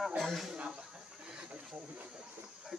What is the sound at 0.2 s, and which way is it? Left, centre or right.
Speech, centre.